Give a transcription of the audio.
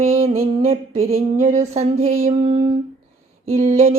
നിന്നെ പിരിഞ്ഞൊരു സന്ധ്യയും. ഇല്ലെനി.